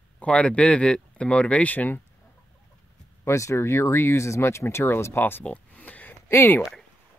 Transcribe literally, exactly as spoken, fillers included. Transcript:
Quite a bit of it, the motivation was to reuse as much material as possible. Anyway.